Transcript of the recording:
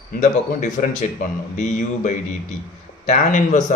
இந்த பக்கம் டிஃபரன்ஷியேட் பண்ணணும், du by dt. Tan inverse.